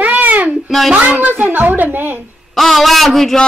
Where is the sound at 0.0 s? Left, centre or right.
Right.